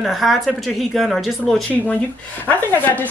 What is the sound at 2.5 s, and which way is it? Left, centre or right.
Speech, left.